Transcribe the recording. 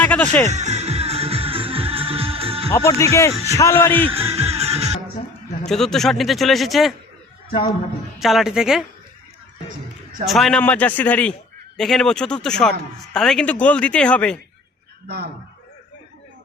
একাদশে। অপরদিকে শালবাড়ি চতুর্থ শট নিতে চলে এসেছে চালহাটি থেকে 6 নম্বর জার্সিধারী। দেখে নেবো চতুর্থ শট, তাদের কিন্তু গোল দিতেই হবে।